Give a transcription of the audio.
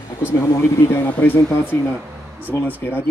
Ako sme ho mohli vidieť aj na prezentácii na Zvolenskej radnici.